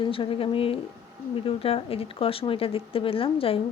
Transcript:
সঠিক আমি ভিডিওটা এডিট করার সময় এটা দেখতে পেলাম। যাই হোক।